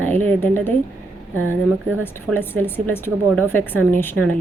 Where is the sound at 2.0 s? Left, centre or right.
Centre.